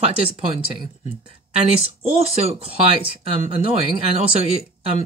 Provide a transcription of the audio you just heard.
Quite disappointing. And it's also quite annoying, and also it